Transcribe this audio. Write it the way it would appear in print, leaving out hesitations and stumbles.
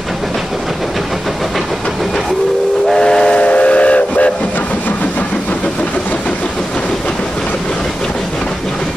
(no speech)